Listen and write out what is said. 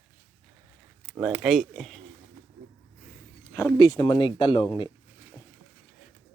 Na kay harvest naman nig talong ni.